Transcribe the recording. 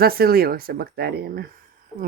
Заселилося бактеріями.